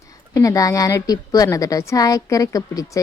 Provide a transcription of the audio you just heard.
പിന്നെ ഇതാ ഞാനൊരു ടിപ്പ് പറഞ്ഞത് കേട്ടോ, ചായക്കരൊക്കെ പിടിച്ച.